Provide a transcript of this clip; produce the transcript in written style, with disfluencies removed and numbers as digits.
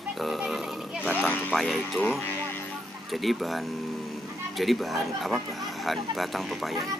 batang pepaya itu. Jadi bahan batang pepaya.